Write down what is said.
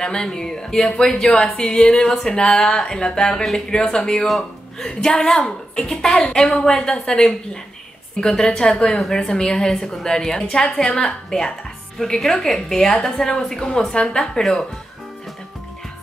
Drama de mi vida. Y después yo así bien emocionada en la tarde le escribo a su amigo: ya hablamos, ¿y qué tal? Hemos vuelto a estar en planes. Encontré el chat con mis mejores amigas de la secundaria. El chat se llama Beatas, porque creo que Beatas era algo así como santas, pero santas poquitas.